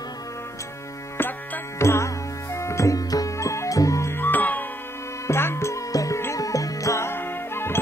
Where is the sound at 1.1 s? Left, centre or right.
Left.